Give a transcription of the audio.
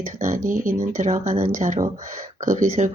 두나니 이는 들어가는 자로 그 빛을.